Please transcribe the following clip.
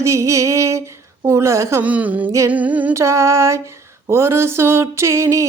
உலகம் என்றாய் ஒரு சுற்றினி.